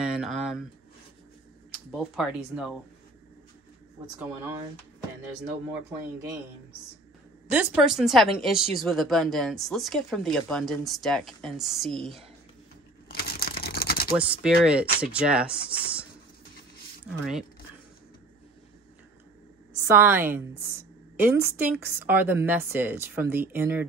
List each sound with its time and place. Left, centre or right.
0.0 s a sound: centre
1.9 s speech: centre
7.5 s speech: centre
13.1 s a sound: left
14.6 s speech: centre
17.2 s speech: centre
19.9 s a woman's voice: centre